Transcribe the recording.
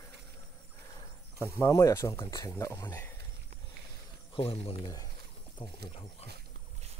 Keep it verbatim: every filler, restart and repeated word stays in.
Kan hma maiah sawn kan thlenna awm a ni. Khawnge mawn le fanghmir ho kha.